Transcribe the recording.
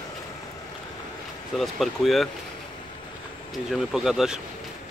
Zaraz parkuję. Jedziemy pogadać.